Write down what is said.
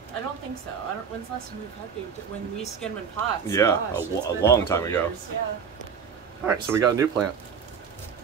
I don't think so. When's the last time we've had baby? When we used to get them in pots. Yeah, Gosh, a long time ago. Yeah. All right, so we got a new plant.